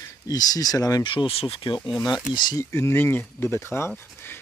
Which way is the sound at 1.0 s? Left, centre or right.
Left.